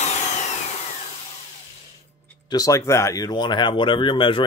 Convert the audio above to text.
Just like that. You'd want to have whatever you're measuring.